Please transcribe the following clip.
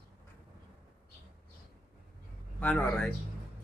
Paano, aray?